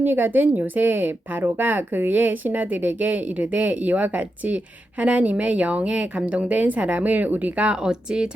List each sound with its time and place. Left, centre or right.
0.0 s speech: right; by 8.3 s centre